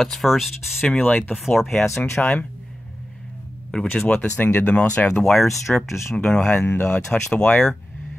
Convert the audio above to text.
Let's first simulate the floor passing chime, which is what this thing did the most. I have the wire stripped. Just going to go ahead and touch the wire.